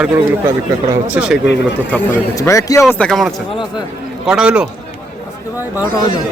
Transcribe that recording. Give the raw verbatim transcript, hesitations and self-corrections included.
গরুগুলো প্রায় বিক্রয় করা হচ্ছে, সেই গরুগুলোর তথ্য আপনাদের দিচ্ছি। ভাইয়া, কি অবস্থা, কেমন আছে? কটা হলো? আজকে ভাই বারোটা হইলো।